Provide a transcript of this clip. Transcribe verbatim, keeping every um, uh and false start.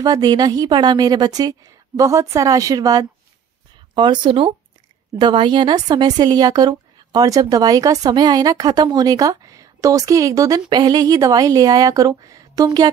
देना ही पड़ा मेरे बच्चे, बहुत सारा आशीर्वाद। और सुनो, दवाइयाँ ना समय से लिया करो, और जब दवाई का समय आए ना खत्म होने का, तो उसके एक दो दिन पहले ही दवाई ले आया करो। तुम क्या।